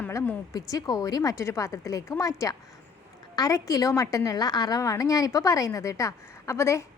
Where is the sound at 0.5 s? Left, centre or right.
Left.